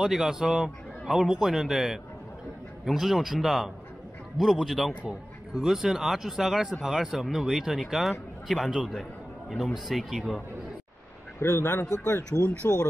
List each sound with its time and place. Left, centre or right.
0.0 s a man's voice: centre
11.3 s speech: left
12.4 s speech: right